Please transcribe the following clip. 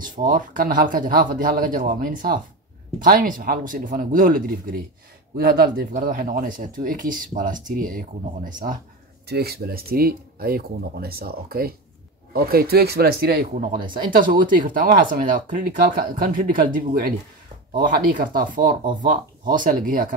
Four kana hal ka jar, half haddii hal laga jar waa minus half, times maxaa lagu sii dhufanaya? Gudaha la derive gareeyey. Gudaha haddaa la derive garada waxay noqonaysaa 2x plus 3 ayay ku noqonaysaa. 2x plus 3 ayay ku noqonaysaa. Okay, 2x plus 3 ayay ku noqonaysaa. Intaas waa uga tegi kartaa. Waxaa sameydaa radical kan radical dib ugu celi, oo waxaa dhihi kartaa four over hoosaa la geeyaa.